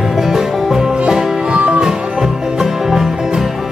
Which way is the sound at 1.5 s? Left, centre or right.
Right.